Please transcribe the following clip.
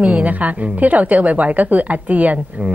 มีนะคะ ที่เราเจอบ่อยๆ ก็คืออาเจียน